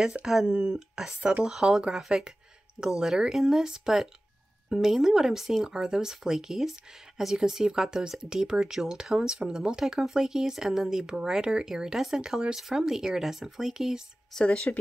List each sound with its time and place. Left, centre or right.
0.1 s speech: centre
0.5 s speech: right
0.7 s speech: centre
14.3 s speech: centre